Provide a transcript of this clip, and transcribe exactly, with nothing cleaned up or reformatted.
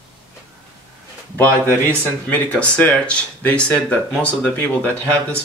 By the recent medical search, they said that most of the people that have this